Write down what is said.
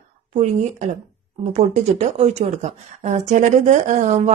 പുഴുങ്ങി അല്ല പൊട്ടിച്ചിട്ട് ഒഴിച്ചു കൊടുക്കാം. ചിലരിത്.